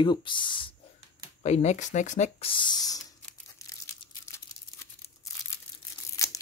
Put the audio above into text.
Hoops. Okay, next, next, next.